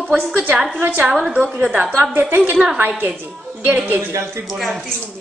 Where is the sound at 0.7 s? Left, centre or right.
Right.